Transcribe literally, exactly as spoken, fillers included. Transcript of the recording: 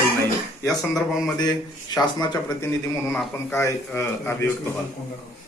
नाही. या संदर्भामध्ये शासनाच्या प्रतिनिधी म्हणून आपण काय अ, अभिव्यक्त व्हाल?